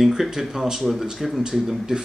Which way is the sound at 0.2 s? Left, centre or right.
Centre.